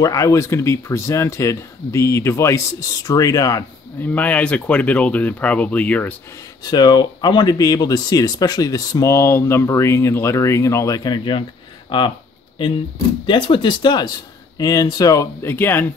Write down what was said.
Where I was going to be presented the device straight on. My eyes are quite a bit older than probably yours. So I wanted to be able to see it, especially the small numbering and lettering and all that kind of junk. And that's what this does. And so, again,